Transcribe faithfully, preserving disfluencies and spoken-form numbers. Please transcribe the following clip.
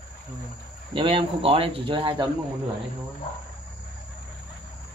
Ừ. Nếu mà em không có em chỉ chơi hai tấm bằng một nửa này thôi.